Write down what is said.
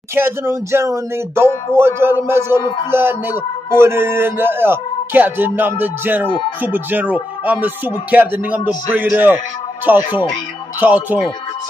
Captain, I'm general, nigga. Dope boy, drill Mexico the flood, nigga. Put it in the air. Captain, I'm the general. Super general. I'm the super captain, nigga. I'm the brigadier. Talk to him. Talk to him.